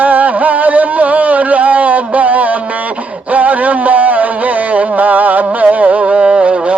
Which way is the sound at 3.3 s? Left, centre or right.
Right.